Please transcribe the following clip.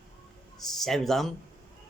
Sevdam.